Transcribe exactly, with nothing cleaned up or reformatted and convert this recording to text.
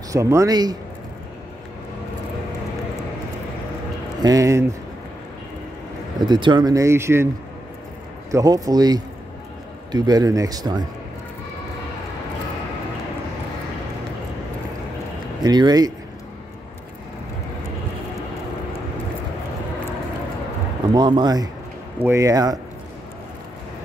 Some money and a determination to hopefully do better next time. At any rate, I'm on my way out.